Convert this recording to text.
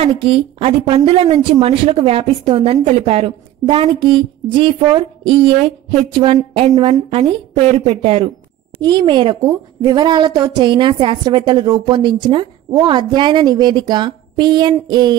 దానికి అది పందుల నుంచి మనుషులకు వ్యాపిస్తోందని తెలిపారు. దానికి G4EA H1N1 అని పేరు పెట్టారు. ఈ మేరకు వివరాలతో చైనా శాస్త్రవేత్తలు రూపొందించిన ఓ అధ్యయన నివేదిక PNAS.